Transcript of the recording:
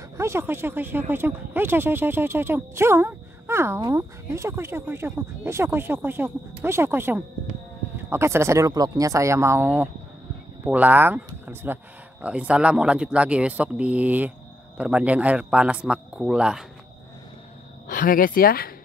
Oke, selesai dulu vlognya, saya mau pulang. Karena sudah, insya Allah mau lanjut lagi besok di permandian air panas Makula. Oke guys ya.